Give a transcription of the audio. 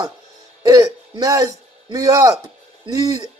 It messed me up. Need.